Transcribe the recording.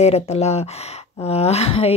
ಇರುತ್ತಲ್ಲ.